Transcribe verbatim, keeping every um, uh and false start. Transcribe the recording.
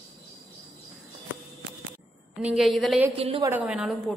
நீங்கள் இதிலையே கிள்ளு வடகம் வேணாலும் போட்டு.